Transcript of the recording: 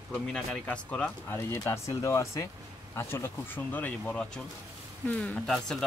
পুরো মিনাকারি কাজ করা। আর এই যে টার্সেল দেওয়া আছে, আঁচলটা খুব সুন্দর, এই যে বড় আঁচল। আর টার্সেলটা।